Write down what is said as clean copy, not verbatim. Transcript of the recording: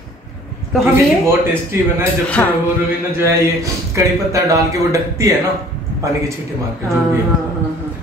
तो हम ये बहुत टेस्टी बना है। जब से वो रवीना जो है ये कड़ी पत्ता डाल के वो ढकती है ना, पानी के छींटे मार के, जो भी है।